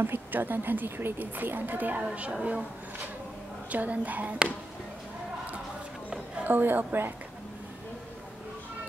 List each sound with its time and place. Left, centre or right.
0.0 s speech: right
1.2 s a woman's voice: right
6.4 s a woman's voice: right